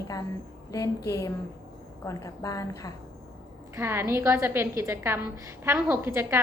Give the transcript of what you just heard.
การเล่นเกมก่อนกลับบ้านค่ะ ค่ะนี่ก็จะเป็นกิจกรรมทั้ง 6 กิจกรรม